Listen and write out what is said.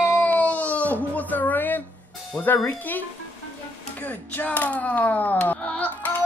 Who was that, Ryan? Was that Ricky? Yeah. Good job.